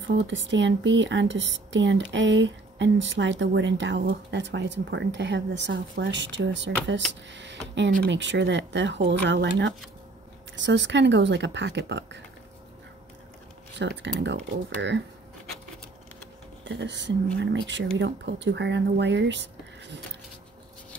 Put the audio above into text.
Fold the stand B onto stand A and slide the wooden dowel. That's why it's important to have this all flush to a surface and to make sure that the holes all line up. So this kind of goes like a pocketbook. So it's going to go over this, and we want to make sure we don't pull too hard on the wires.